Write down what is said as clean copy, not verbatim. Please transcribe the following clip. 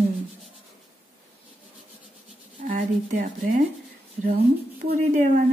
આ રીતે આપણે રંગ પૂરી દેવાના.